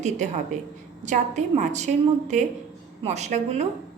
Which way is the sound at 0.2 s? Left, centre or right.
Right.